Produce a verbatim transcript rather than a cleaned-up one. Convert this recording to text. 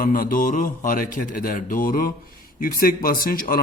Doğru hareket eder. Doğru. Yüksek basınç alanı.